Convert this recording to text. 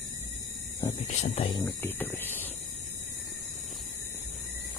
Grabe guys, ang tahimik dito guys.